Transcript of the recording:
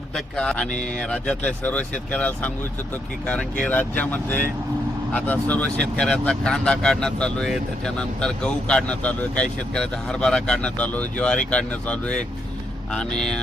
आणि राज्यातल्या सर्व शेतकऱ्याला सांगू इच्छितो की कारण की राज्यामध्ये आता सर्व शेतकऱ्याचा कांदा काढणं चालू आहे, त्याच्यानंतर गहू काढणं चालू आहे, काही शेतकऱ्याचा हरभरा काढणं चालू आहे, ज्वारी काढणं चालू आहे आणि.